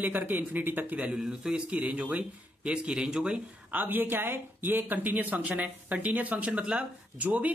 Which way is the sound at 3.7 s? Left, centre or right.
Right.